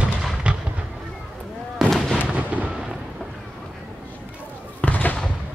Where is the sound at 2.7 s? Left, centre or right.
Centre.